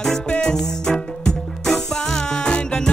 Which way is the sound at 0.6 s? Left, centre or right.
Centre.